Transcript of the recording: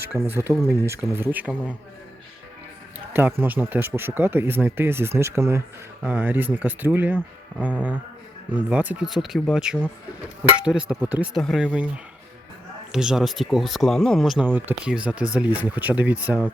З готовими ніжками, з ручками. Так, можна теж пошукати і знайти зі знижками різні кастрюлі. 20% бачу, по 400, по 300 гривень. Із жаростійкого скла. Ну, можна от такі взяти залізні, хоча дивіться,